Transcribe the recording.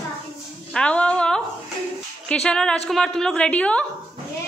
आओ आओ आओ। किशन और राजकुमार तुम लोग रेडी हो?